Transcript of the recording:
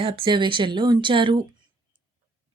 అబ్జర్వేషన్లో ఉంచారు.